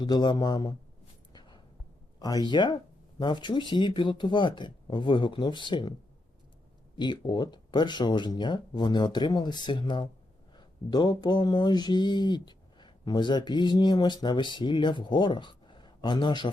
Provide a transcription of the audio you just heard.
Додала мама. А я навчусь її пілотувати, вигукнув син. І от першого ж дня вони отримали сигнал. Допоможіть! Ми запізнюємось на весілля в горах, а наша